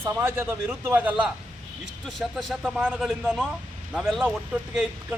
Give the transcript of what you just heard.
ಸಮಾಜದ ವಿರುದ್ಧವಾಗಲ್ಲ. ಇಷ್ಟು ಶತಶತಮಾನಗಳಿಂದನೂ ನಾವೆಲ್ಲ ಒಟ್ಟೊಟ್ಟಿಗೆ ಇಟ್ಕೊಂಡು.